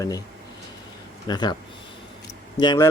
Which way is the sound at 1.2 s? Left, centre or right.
Centre.